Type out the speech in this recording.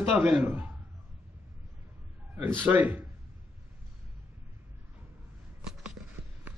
Tá vendo? É isso aí.